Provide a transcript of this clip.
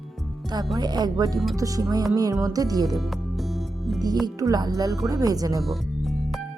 তারপরে এক বাটি মতো সিমাই আমি এর মধ্যে দিয়ে দেব। দিয়ে একটু লাল লাল করে ভেজে নেব।